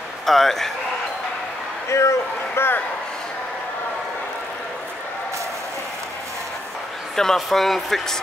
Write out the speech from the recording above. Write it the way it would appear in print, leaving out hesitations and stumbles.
All right. Here, we back. Got my phone fixed.